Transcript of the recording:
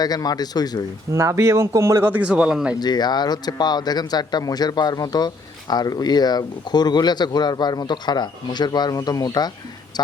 দেখেন মাটি ছুঁই ছুঁই। নাভি এবং কম্বলে কত কিছু বলার নাই। জি, আর হচ্ছে পা দেখেন চারটা মোষের পায়ের মতো, আর খুরগুলো আছে ঘোড়ার পায়ের মতো খাড়া, মোষের পায়ের মতো মোটা।